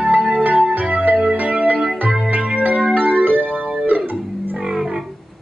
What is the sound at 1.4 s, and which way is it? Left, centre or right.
Music, right.